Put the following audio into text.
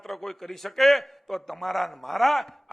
કોઈ કરી શકે તો તમારા મારા.